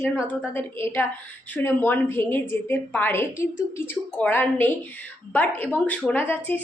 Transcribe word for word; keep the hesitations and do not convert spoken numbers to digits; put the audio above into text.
হয়তো তাদের এটা শুনে মন ভেঙে যেতে পারে, কিন্তু কিছু করার নেই। বাট এবং শোনা যাচ্ছে।